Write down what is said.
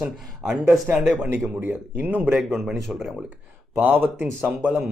அண்டர்ஸ்டாண்டே பண்ணிக்க முடியாது. இன்னும் பிரேக் டவுன் பண்ணி சொல்றேன் உங்களுக்கு. பாவத்தின் சம்பளம்.